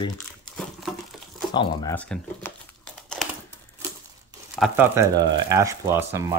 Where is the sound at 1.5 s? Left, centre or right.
Centre.